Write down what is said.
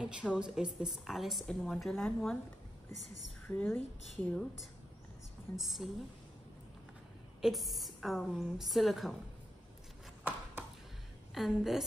I chose is this Alice in Wonderland one. This is really cute, as you can see. It's silicone. And this